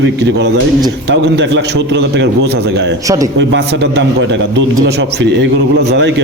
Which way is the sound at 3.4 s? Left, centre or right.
Right.